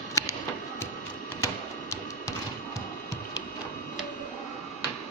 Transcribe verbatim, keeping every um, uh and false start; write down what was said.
(no speech)